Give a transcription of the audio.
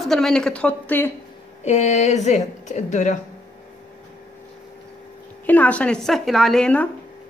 أفضل ما انك تحطي زيت الذرة. هنا عشان تسهل علينا.